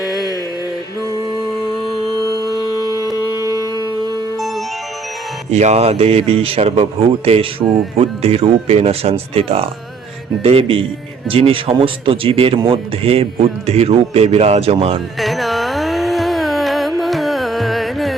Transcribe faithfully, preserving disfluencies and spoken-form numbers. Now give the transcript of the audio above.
ইয়া দেবী সর্বভূতেষু বুদ্ধিরূপেণ সংস্থিতা। দেবী, যিনি সমস্ত জীবের মধ্যে বুদ্ধিরূপে বিরাজমান।